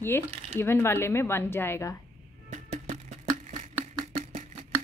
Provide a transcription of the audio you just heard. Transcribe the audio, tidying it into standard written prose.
ये इवन वाले में 1 जाएगा।